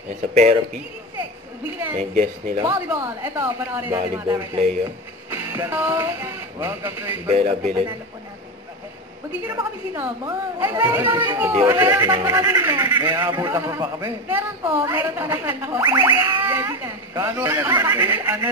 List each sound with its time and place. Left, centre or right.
0.3 s a man's voice: right
2.6 s a man's voice: centre
7.2 s a man's voice: right
9.5 s a man's voice: centre